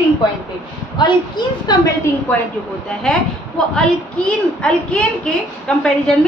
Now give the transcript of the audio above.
Point पे। Alkenes का melting point जो होता है वो अल्केन के कंपैरिजन में।